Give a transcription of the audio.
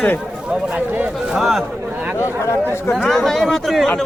হ্যাঁ।